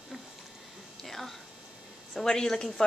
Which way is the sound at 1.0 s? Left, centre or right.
Centre.